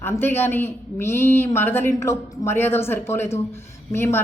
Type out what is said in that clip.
అంతేగాని మీ మరదలింట్లో మర్యాదలు సరిపోలేదు, మీ